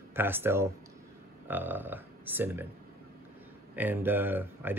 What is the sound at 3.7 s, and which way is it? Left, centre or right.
Speech, centre.